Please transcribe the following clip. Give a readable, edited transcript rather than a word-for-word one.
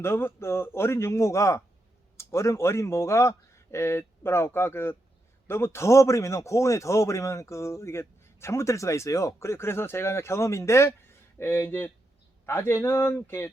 너무 어린 육모가 어린 모가 뭐라 할까, 너무 더워버리면은 고온에 더워버리면 이게 잘못될 수가 있어요. 그래서 제가 경험인데 이제 낮에는 이렇게.